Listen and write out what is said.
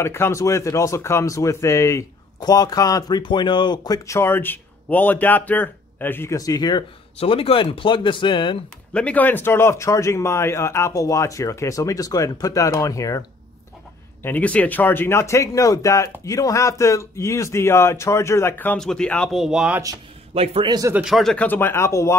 It comes with, it also comes with a Qualcomm 3.0 quick charge wall adapter, as you can see here. So let me go ahead and plug this in. Let me go ahead and start off charging my Apple Watch here. Okay, so let me just go ahead and put that on here. And you can see it charging. Now take note that you don't have to use the charger that comes with the Apple Watch. Like for instance, the charger that comes with my Apple Watch.